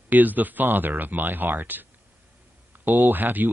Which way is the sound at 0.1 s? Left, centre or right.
Right.